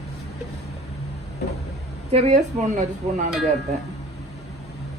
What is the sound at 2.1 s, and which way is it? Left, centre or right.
Speech, right.